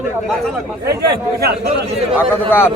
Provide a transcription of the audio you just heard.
কত?